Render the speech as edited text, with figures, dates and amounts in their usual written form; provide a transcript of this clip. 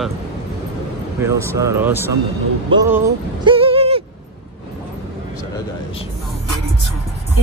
We outside all summer, no bull. So that guy is.